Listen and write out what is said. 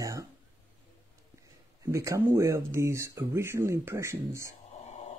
Now, and become aware of these original impressions.